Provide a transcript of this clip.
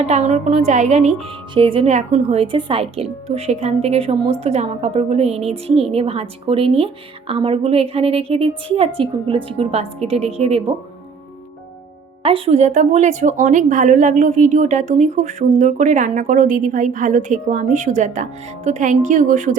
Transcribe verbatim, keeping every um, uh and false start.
টাঙানোর কোনো জায়গা নেই, সেই জন্য এখন হয়েছে সাইকেল। তো সেখান থেকে সমস্ত জামা কাপড়গুলো এনেছি, এনে ভাঁজ করে নিয়ে আমারগুলো এখানে রেখে দিচ্ছি আর চিকুরগুলো চিকুর বাস্কেটে রেখে দেবো। আর সুজাতা বলেছ, অনেক ভালো লাগলো ভিডিওটা, তুমি খুব সুন্দর করে রান্না করো দিদিভাই, ভালো থেকো, আমি সুজাতা। তো thank you go Sujata.